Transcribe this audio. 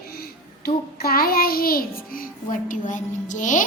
तू काय आहेस? What you are म्हणजे.